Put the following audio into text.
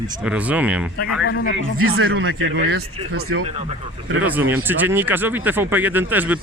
Rozumiem. Tak jak panu na początku. Wizerunek jego jest kwestią Rozumiem. Czy dziennikarzowi TVP1 też by